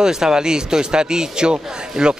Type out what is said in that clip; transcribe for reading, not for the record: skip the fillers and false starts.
Todo estaba listo, está dicho, lo